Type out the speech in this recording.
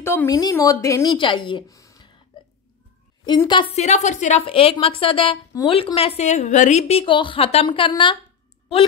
तो मिनी मौत देनी चाहिए। इनका सिर्फ और सिर्फ एक मकसद है, मुल्क में से गरीबी को ख़त्म करना। मुल्क।